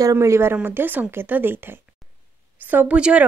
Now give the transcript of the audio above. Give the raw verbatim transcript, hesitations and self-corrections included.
ମିଳିବାର ମଧ୍ୟ ସଂକେତ ଦେଇଥାଏ। ସବୁଜ।